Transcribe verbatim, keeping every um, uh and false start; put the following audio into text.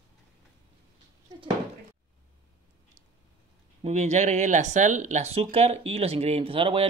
Muy bien, ya agregué la sal, el azúcar y los ingredientes. Ahora voy a